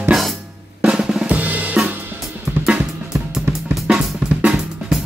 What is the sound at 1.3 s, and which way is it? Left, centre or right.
Drum kit, right.